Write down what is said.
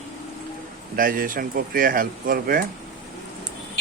Digestion প্রক্রিয়া help করবে।